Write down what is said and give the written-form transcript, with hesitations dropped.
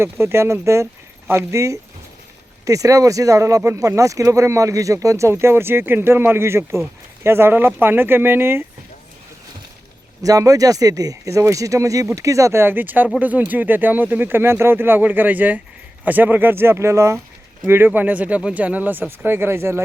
शकतो. त्यानंतर अगदी तिसऱ्या वर्षी झाडाला आपण 50 किलोपर्यंत माल घेऊ शकतो आणि चौथ्या वर्षी 1 क्विंटल माल घेऊ शकतो. या झाडाला पानं कमी आणि जांभळ जास्त येते. याचं वैशिष्ट्य म्हणजे ही बुटकी जात आहे, अगदी 4 फुटच उंची होते. त्यामुळे तुम्ही कमी अंतरावरती लागवड करायची आहे. अशा प्रकारचे आपल्याला व्हिडिओ पाहण्यासाठी आपण चॅनलला सबस्क्राईब करायचं आहे.